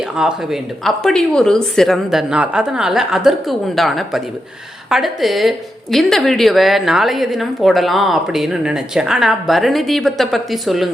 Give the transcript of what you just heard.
ஆக வேண்டும். அப்படி ஒரு சிறந்த நாள். அதனால் அதற்கு உண்டான பதிவு. அடுத்து இந்த வீடியோவை நாளைய தினம் போடலாம் அப்படின்னு நினச்சேன். ஆனால் பரணி தீபத்தை பற்றி சொல்லுங்க.